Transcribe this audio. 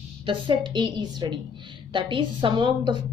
The set A is ready. That is, sum of the